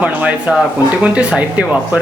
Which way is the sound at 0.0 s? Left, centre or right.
Centre.